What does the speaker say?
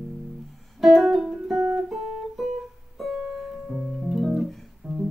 (no speech)